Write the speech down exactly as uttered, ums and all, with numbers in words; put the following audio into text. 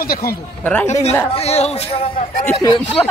ଦେଖନ୍ତୁ। ରାଇଡିଂ ନା। ଏ ହଉଛି।